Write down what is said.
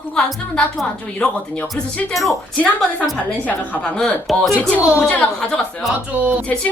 그거 안 쓰면 나 줘 안 줘 이러거든요. 그래서 실제로 지난번에 산 발렌시아가 가방은 제 친구 고젤라가 가져갔어요. 맞아. 제 친구.